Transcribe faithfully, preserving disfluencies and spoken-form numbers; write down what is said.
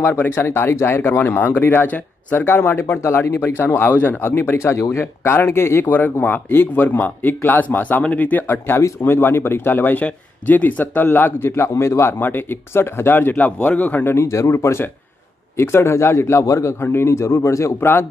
પરીક્ષાની તારીખ જાહેર કરવાની માંગ કરી રહ્યા છે. સરકાર માટે પણ તલાટીની પરીક્ષાનું આયોજન અગ્નિ પરીક્ષા જેવું છે, કારણ કે એક વર્ગમાં એક વર્ગમાં એક ક્લાસમાં સામાન્ય રીતે અઠ્યાવીસ ઉમેદવારની પરીક્ષા લેવાય છે, જેથી સત્તર લાખ જેટલા ઉમેદવાર માટે એકસઠ હજાર જેટલા વર્ગખંડની જરૂર પડશે. એકસઠ હજાર જેટલા વર્ગખંડની જરૂર પડશે. ઉપરાંત.